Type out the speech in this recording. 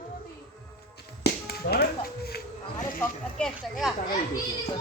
আরে সব।